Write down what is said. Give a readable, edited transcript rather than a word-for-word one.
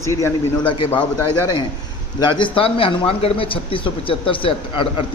Seed यानी बिनोला के भाव बताए जा रहे हैं। राजस्थान में हनुमानगढ़ में 3675 से